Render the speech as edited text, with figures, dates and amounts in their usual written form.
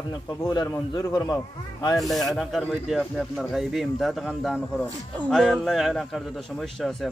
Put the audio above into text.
আপনি কবুল আর মঞ্জুর ফরমাও। আয় আল্লাহ, এলাকার মধ্যে আপনি আপনার গাইবি ইমদাদ খান দান করো। আয় আল্লাহ, এলাকার যত সমস্যা আছে।